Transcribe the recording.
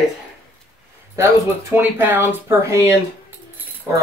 That was with 20 pounds per hand, or